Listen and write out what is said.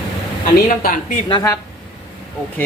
อันนี้น้ำตาลปี๊บนะครับ โอเค